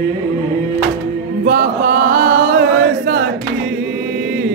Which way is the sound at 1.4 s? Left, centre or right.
Right.